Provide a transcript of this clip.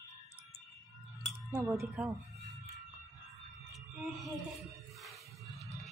না বৌদি খাও।